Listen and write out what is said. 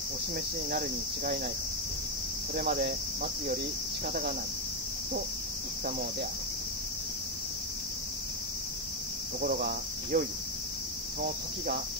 お示しになるに違いないから、それまで待つより仕方がない、と言ったものである。ところが、いよいよ、その時が来